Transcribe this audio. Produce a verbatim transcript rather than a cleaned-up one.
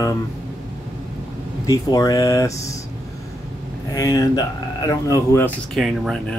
D four S, and I don't know who else is carrying them right now.